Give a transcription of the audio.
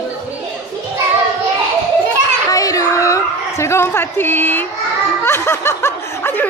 하이루 즐거운 파티. 아니.